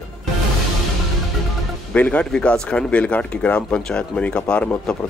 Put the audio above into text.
बेलघाट विकासखंड बेलघाट की ग्राम पंचायत मनिकापार में उत्तर